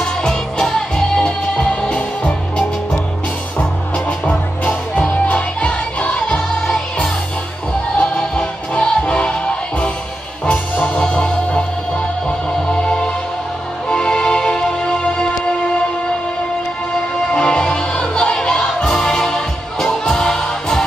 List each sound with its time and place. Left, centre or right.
0.0 s music: centre
4.9 s music: left
6.2 s music: centre
8.0 s music: centre
17.3 s music: left